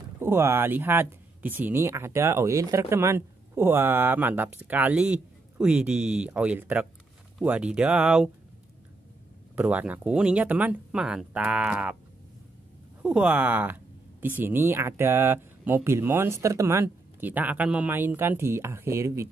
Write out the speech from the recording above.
Wah, lihat, di sini ada oil truck teman. Wah, mantap sekali. Wih, di oil truck. Wadidaw. Berwarna kuning ya teman. Mantap. Wah, di sini ada mobil monster teman. Kita akan memainkan di akhir video.